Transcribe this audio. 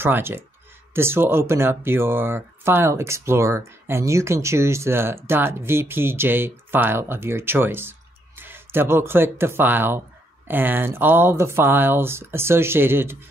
Project. This will open up your File Explorer and you can choose the .vpj file of your choice. Double click the file and all the files associated